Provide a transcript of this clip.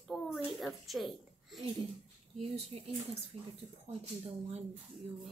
Story of Jane. Aiden, use your index finger to point in the line you.